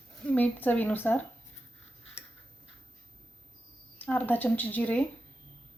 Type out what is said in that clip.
मीठ चवीनुसार, अर्धा चमचे जिरे.